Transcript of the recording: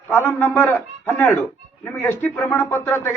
Column number 12, ನಿಮಗೆ ST ಪ್ರಮಾಣ ಪತ್ರ.